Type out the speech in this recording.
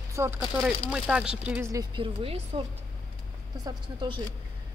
Сорт, который мы также привезли впервые, сорт достаточно тоже